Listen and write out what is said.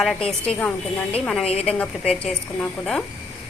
చాలా టేస్టీగా ఉంటుందండి మనం ఏ విధంగా ప్రిపేర్ చేసుకున్నా కూడా.